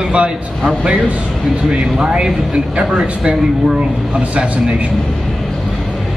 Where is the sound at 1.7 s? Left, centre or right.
Right.